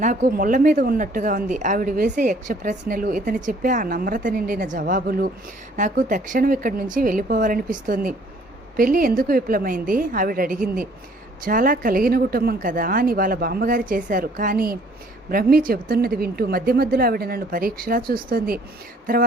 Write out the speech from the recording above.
నాకు ముళ్ళ మీద ఉన్నట్టుగా ఉంది. ఆవిడ వేసే యక్ష ప్రశ్నలు, ఇతను చెప్పే ఆ నమ్రత నిండిన జవాబులు నాకు తక్షణం ఇక్కడి నుంచి వెళ్ళిపోవాలనిపిస్తుంది. పెళ్ళి ఎందుకు విఫలమైంది? ఆవిడ అడిగింది. చాలా కలిగిన కుటుంబం కదా అని వాళ్ళ బామ్మగారు చేశారు. కానీ బ్రహ్మి చెబుతున్నది వింటూ మధ్య మధ్యలో ఆవిడ నన్ను పరీక్షలా చూస్తుంది. తర్వాత.